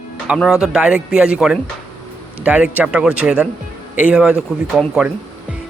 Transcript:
আপনারা হয়তো ডাইরেক্ট পেঁয়াজি করেন, ডাইরেক্ট চ্যাপটা করে ছেড়ে দেন, এইভাবে হয়তো খুবই কম করেন।